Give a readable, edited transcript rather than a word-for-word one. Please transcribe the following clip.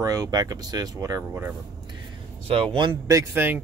Pro, backup assist, whatever, whatever. So one big thing